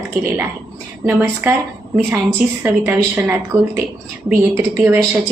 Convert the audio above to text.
केलेला आहे. नमस्कार, मी सांची सविता विश्वनाथ कोलते, BA तृतीय वर्षाची.